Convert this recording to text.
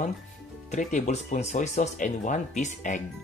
3 tablespoons soy sauce, and 1 piece egg.